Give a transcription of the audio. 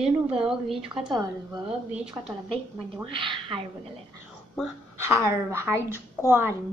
No vlog 24 horas, vlog 24 horas, vem, mas deu uma raiva, galera. Uma raiva, hardcore.